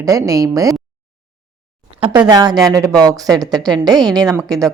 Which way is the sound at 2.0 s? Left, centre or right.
Centre.